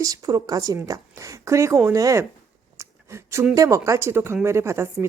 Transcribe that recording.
70%까지입니다. 그리고 오늘 중대 먹갈치도 경매를 받았습니다.